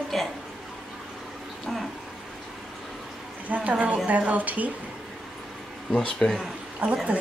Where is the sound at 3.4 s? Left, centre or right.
Right.